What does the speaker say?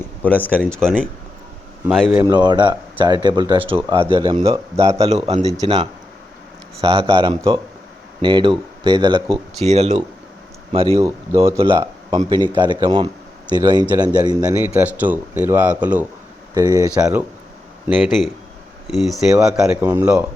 పురస్కరించుకొని my Vemulawada charitable trust ఆధ్వర్యంలో దాతలు అందించిన సహకారంతో నేడు పేదలకు చీరలు మరియు దోతుల పంపిణీ కార్యక్రమం నిర్వహించడం జరిగిందని ట్రస్టు నిర్వాహకులు తెలియజేశారు. నేటి ఈ సేవా కార్యక్రమంలో.